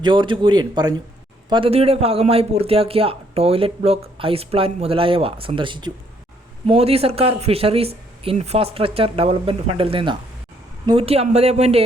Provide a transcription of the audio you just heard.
George Kurian പറഞ്ഞു. പദ്ധതിയുടെ ഭാഗമായി പൂർത്തിയാക്കിയ toilet block, ice plant മുതലായവ സന്ദർശിച്ചു. മോദി സർക്കാർ fisheries infrastructure development ഫണ്ടിൽ നിന്ന് 150.